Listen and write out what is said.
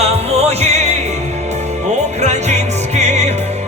Мої українські.